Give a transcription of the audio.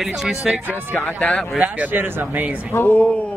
Philly cheesesteak. Just got that. That shit is amazing. Oh.